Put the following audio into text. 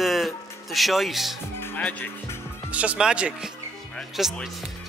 The shite. Magic. It's just magic. Magic. Just.